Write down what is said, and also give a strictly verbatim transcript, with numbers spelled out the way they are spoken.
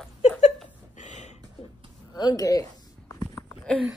Okay.